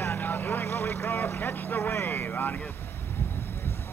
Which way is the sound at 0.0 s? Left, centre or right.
Left.